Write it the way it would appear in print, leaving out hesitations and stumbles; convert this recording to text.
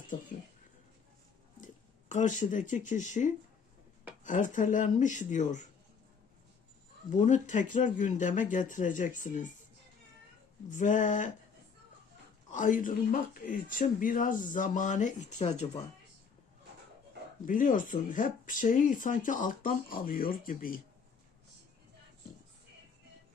Karşıdaki kişi ertelenmiş diyor. Bunu tekrar gündeme getireceksiniz. Ve ayrılmak için biraz zamana ihtiyacı var. Biliyorsun hep şeyi sanki alttan alıyor gibi.